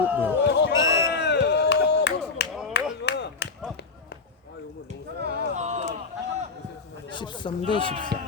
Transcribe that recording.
뭐야? 13 대 14.